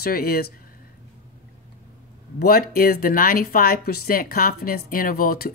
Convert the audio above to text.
Is, what is the 95% confidence interval to